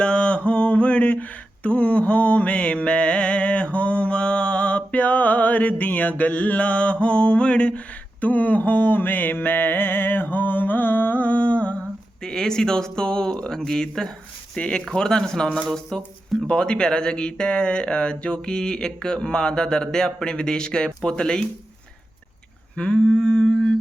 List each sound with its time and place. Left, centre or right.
0.0 s a sound: left
8.2 s mantra: left
12.2 s speech: centre
16.5 s speech: centre
22.7 s speech: left